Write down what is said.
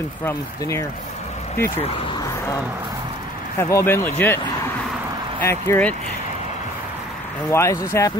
From the near future have all been legit, accurate. And why is this happening?